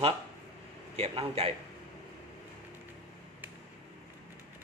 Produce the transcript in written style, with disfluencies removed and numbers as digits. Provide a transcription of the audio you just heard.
Hết, kẹp nó không chạy.